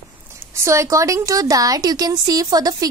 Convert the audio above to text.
So according to that, you can see for the